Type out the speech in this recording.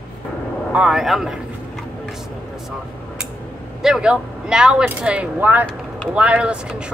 Alright, I'm back. Let me just snip this off. There we go. Now it's a wireless control.